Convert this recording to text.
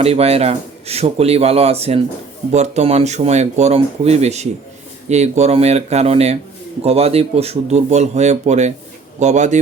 ভাইয়েরা সকলেই ভালো আছেন। বর্তমান সময়ে গরম খুবই বেশি। এই গরমের কারণে গবাদি পশু দুর্বল হয়ে পড়ে। গবাদি।